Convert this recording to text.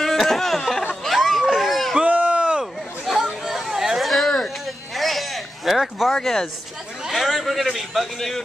Boo! Eric! Eric Vargas. Eric, we're gonna be bugging you.